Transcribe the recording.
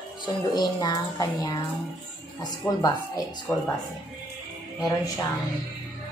Sunduin ng kanyang school bus. Ay, school bus niya. Meron siyang